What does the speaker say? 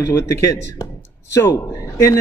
With the kids. So, in